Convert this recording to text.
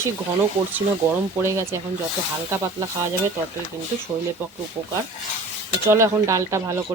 ঘন করছি না, গরম পড়ে গেছে, এখন যত হালকা পাতলা খাওয়া যাবে ততই কিন্তু শরীরের পক্ষে উপকার। তো চলো এখন ডালটা ভালো করে।